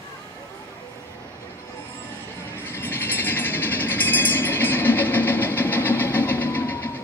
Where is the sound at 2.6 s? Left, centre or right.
Left.